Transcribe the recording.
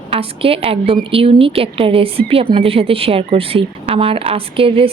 আজকে একদম ইউনিক একটা রেসিপি আপনাদের সাথে শেয়ার করছি। আমার আজকের